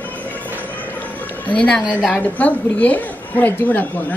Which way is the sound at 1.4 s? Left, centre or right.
Centre.